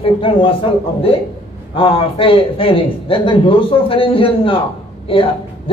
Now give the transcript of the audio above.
Sphincter muscle of the pharynx. Then the glossopharyngeal nerve. Yeah.